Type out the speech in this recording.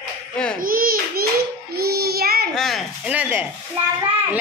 EVEN. என்னது? 11.